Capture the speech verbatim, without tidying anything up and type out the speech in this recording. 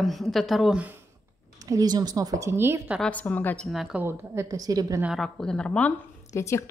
Это Таро Элизиум снов и теней. Вторая вспомогательная колода — это Серебряный оракул Ленорман. Для тех, кто